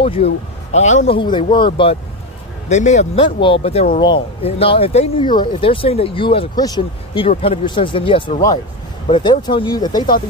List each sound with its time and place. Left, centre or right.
0.0 s speech: centre